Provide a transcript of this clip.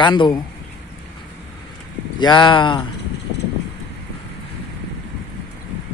Ya.